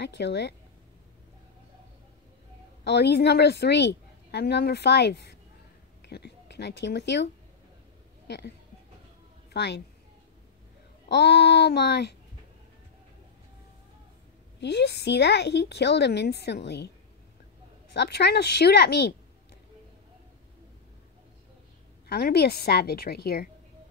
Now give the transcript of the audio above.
I kill it? Oh, he's number 3. I'm number 5. Can I team with you? Yeah. Fine. Oh my. Did you just see that? He killed him instantly. Stop trying to shoot at me. I'm gonna be a savage right here.